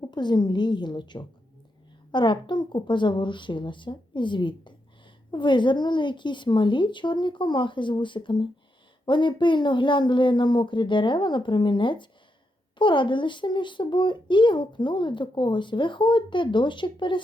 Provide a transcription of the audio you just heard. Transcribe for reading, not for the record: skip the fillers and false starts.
Купу землі й гілочок. Раптом купа заворушилася, і звідти визирнули якісь малі чорні комахи з вусиками. Вони пильно глянули на мокрі дерева, на промінець, порадилися між собою і гукнули до когось: "Виходьте, дощик перестав".